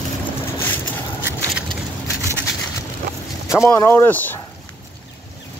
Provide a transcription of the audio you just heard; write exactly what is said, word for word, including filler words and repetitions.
Come on, Otis.